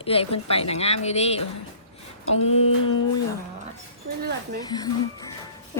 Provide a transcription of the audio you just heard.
เอื่อยเพิ่นไปน่ะงามอยู่เด้โอ้ย ไม่เลือดไหม